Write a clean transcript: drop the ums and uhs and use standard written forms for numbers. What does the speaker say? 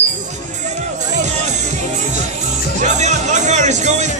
Damian Lakar is going.